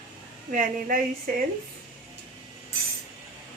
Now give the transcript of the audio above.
Vanilla essence.